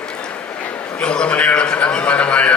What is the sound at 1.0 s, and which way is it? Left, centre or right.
A man's voice, centre.